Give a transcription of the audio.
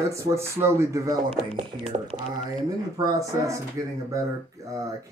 That's what's slowly developing here. I am in the process of getting a better